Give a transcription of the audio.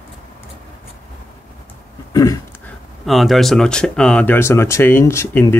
There's no change in this.